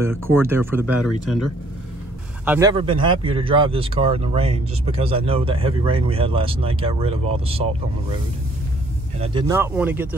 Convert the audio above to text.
The cord there for the battery tender. I've never been happier to drive this car in the rain, just because I know that heavy rain we had last night got rid of all the salt on the road. And I did not want to get this